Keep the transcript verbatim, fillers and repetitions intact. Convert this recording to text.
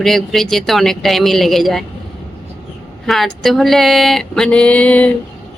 ঘুরে ঘুরে যেতে অনেক টাইমই লেগে যায়। হাঁটতে হলে মানে।